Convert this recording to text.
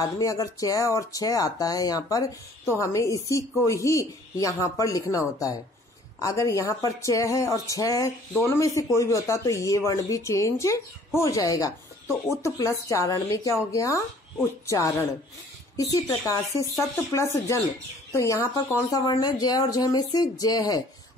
में अगर च और छ आता है यहाँ पर, तो हमें इसी को ही यहाँ पर लिखना होता है। अगर यहाँ पर च है और छ है, दोनों में से कोई भी होता तो ये वर्ण भी चेंज हो जाएगा। तो उत प्लस चारण में क्या हो गया? उच्चारण। इसी प्रकार से सत प्लस जन, तो यहाँ पर कौन सा वर्ण है? जय और झ में से जय है।